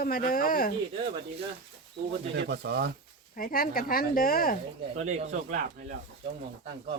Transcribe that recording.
มาเด้อ เอาพิธีเด้อบัดนี้เด้อปูเพิ่นจะเฮ็ด เด้อพศ ไผท่านกับท่านเด้อ ตัวเลขโชคลาภให้แล้ว จงมองตั้งกล้อง